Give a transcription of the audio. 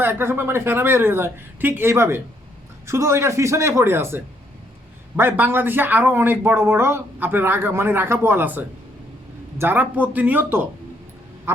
একটা সময় মানে ফেনা বের হয়ে যায়, ঠিক এইভাবে শুধু ওইটার পিছনেই পড়ে আছে। ভাই বাংলাদেশে আরও অনেক বড় বড় আপনার রাখা বোয়াল আছে, যারা প্রতিনিয়ত।